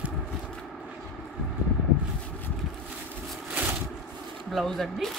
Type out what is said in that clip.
Blouse అండి.